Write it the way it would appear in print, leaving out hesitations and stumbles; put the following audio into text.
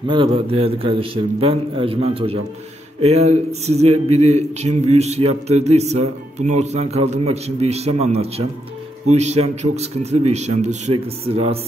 Merhaba değerli kardeşlerim, ben Ercüment Hocam. Eğer size biri cin büyüsü yaptırdıysa bunu ortadan kaldırmak için bir işlem anlatacağım. Bu işlem çok sıkıntılı bir işlemdir. Sürekli sizi rahatsız